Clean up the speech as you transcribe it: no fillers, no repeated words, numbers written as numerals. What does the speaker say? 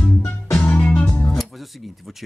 Vou fazer o seguinte, vou tirar.